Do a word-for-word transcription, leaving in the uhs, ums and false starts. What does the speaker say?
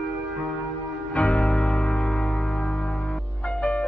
(no speech)